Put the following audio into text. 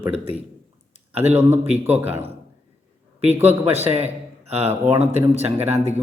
ഉൾപ്പെടുത്തി. അതിലൊന്ന് പീക്കോക്കാണ്. പീക്കോക്ക് പക്ഷേ ഓണത്തിനും സംക്രാന്തിക്കും.